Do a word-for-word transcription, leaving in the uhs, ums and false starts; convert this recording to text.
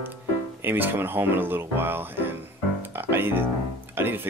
Amy's coming home in a little while, and I need to I need to figure.